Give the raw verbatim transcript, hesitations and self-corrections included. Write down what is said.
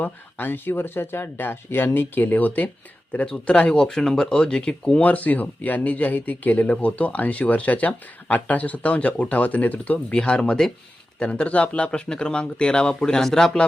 ऐंशी वर्षाच्या डॅश यांनी केले होते. तर याचं उत्तर आहे ऑप्शन नंबर अ, जे की कुंवर सिंह यांनी जे आहे ते केलेलं होतं ऐंशी वर्षाच्या अठराशे सत्तावन्नच्या उठावाचं नेतृत्व बिहारमध्ये. त्यानंतरचा आपला प्रश्न क्रमांक तेरावा पुढे. त्यानंतर आपला.